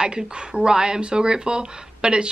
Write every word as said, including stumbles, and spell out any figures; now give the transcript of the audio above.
I could cry. I'm so grateful. But it's